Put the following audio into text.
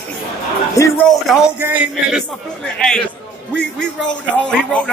He rolled the whole game, man. This my foot. Hey, we rolled the whole. He rolled the